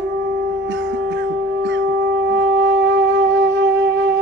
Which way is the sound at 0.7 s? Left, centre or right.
Right.